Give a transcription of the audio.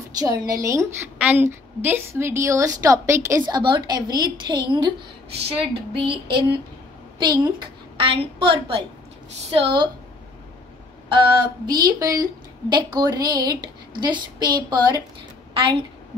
Journaling, and this video's topic is about everything should be in pink and purple. So we will decorate this paper and